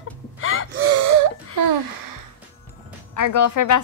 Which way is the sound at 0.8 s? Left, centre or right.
Right.